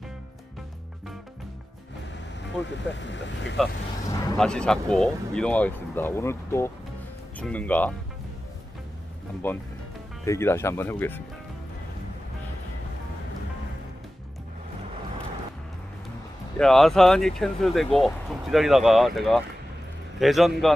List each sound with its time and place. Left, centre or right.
2.6 s speech: left
4.4 s speech: centre
9.4 s speech: centre
16.5 s speech: centre